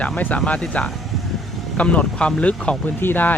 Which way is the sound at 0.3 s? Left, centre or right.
Left.